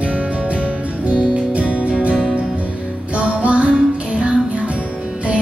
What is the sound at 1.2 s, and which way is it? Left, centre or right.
Music, right.